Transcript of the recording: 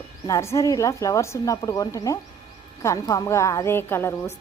నర్సరీలో ఫ్లవర్స్ ఉన్నప్పుడు కొంటేనే కన్ఫామ్గా అదే కలర్.